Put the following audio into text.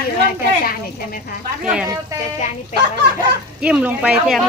จ้าจ้านี่ใช่ไหมคะ แทง จ้าจ้านี่แปลว่าอะไร จิ้มลงไปแทง